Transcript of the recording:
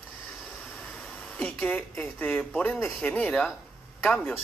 Y que por ende genera cambios.